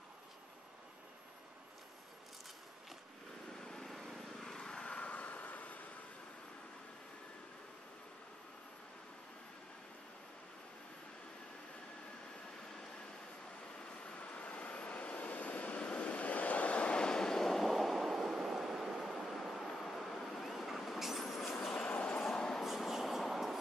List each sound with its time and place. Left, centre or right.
3.8 s vehicle: centre
4.6 s vehicle: left
4.8 s vehicle: left
5.4 s vehicle: left
14.0 s vehicle: left
17.0 s vehicle: left
17.5 s vehicle: centre
22.2 s train: centre
22.8 s train: centre